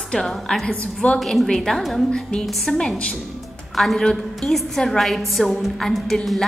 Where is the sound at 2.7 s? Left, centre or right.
Centre.